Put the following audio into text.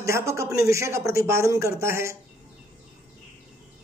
अध्यापक अपने विषय का प्रतिपादन करता है।